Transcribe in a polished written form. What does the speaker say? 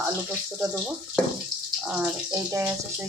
আলু পোস্তটা দেবো। আর এইটাই আছে।